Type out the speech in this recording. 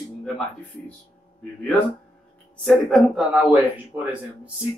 Segundo é mais difícil, beleza? Se ele perguntar na UERJ, por exemplo, se